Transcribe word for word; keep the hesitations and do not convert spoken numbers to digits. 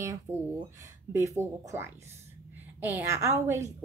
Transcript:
For before Christ. And I always